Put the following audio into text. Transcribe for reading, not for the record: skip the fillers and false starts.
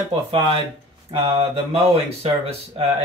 Simplified the mowing service.